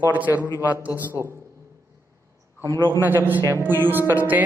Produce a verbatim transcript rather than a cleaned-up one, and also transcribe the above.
और ज़रूरी बात दोस्तों, हम लोग ना जब शैम्पू यूज़ करते हैं।